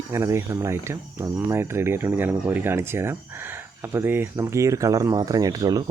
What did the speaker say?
അങ്ങനെ ദേ നമ്മൾ ഐറ്റം നന്നായിട്ട് റെഡി ആയിട്ടുണ്ട്. ഞാനൊന്ന് കോരി കാണിച്ചു തരാം. അപ്പോൾ ദേ നമുക്ക് ഈ ഒരു കളർ മാത്രമേ ഞെട്ടിട്ടുള്ളൂ.